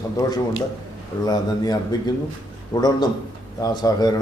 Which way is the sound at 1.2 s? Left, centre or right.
Centre.